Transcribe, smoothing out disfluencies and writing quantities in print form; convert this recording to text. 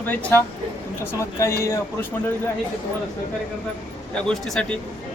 शुभेच्छा. तुमच्यासोबत काही पुरुष मंडळी बी आहे जे तुम्हाला सहकार्य करतात या गोष्टीसाठी.